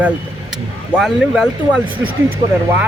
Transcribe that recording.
Wealth వాళ్ళని wealth వాళ్ళు సృష్టించుకున్నారు.